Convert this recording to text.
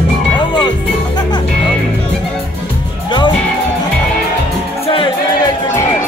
Almost. No. Sorry, you didn't make the cut.